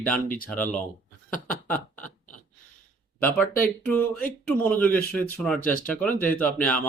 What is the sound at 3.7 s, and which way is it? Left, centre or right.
Speech, centre.